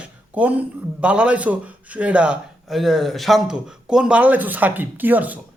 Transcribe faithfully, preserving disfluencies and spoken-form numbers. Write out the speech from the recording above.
কোন বালালাইছো এটা এই যে শান্ত, কোন বালালাইছো সাকিব, কি হরছো?